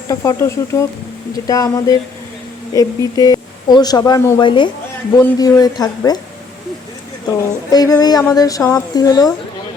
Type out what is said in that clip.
একটা ফটোশ্যুট হোক, যেটা আমাদের এফবিতে ও সবার মোবাইলে বন্দি হয়ে থাকবে। তো এইভাবেই আমাদের সমাপ্তি হলো।